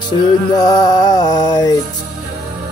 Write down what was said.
Tonight.